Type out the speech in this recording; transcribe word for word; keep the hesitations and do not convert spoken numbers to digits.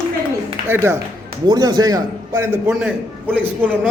Service. ரைட்டா? முடிஞ்சா செய்யுங்க. பாரு, இந்த பொண்ணு பிள்ளைக்கு ஸ்கூலில்.